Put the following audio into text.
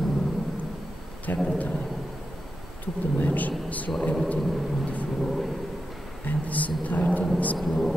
Turpentine. Took the match, threw everything on the floor, and this entire thing exploded.